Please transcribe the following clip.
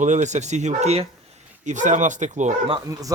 Голилися всі гілки і все в нас текло.